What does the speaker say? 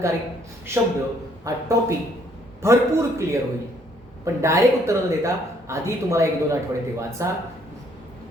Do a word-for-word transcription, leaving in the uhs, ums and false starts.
शब्द हा टॉपिक भरपूर क्लिअर होईल. पण डायरेक्ट उत्तर न देता आधी तुम्हाला एक दोन आठवडे ते वाचा.